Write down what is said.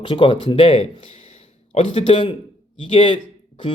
그럴 것 같은데 어쨌든 이게 그